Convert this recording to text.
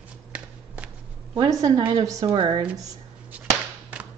What is the Nine of Swords?